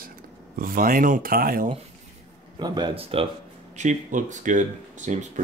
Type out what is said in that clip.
Vinyl tile. Not bad stuff. Cheap, looks good, seems pretty.